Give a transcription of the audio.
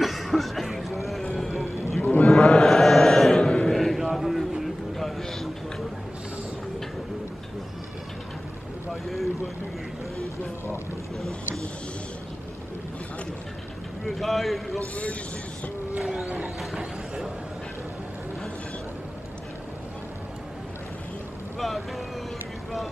משיחיה. ובחייכון ביומיכון. ובחיי כל בית ישראל.